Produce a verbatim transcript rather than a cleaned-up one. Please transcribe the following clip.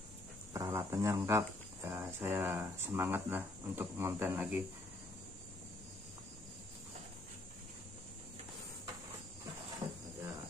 Peralatannya lengkap ya, saya semangat lah untuk konten lagi. Ada.